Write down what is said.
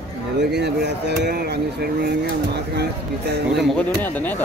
මෙලොව අපි රස්සා කරා රමේෂ් ශර්මා මාස ගාණක්. උට මොකද උනේ අද නේද?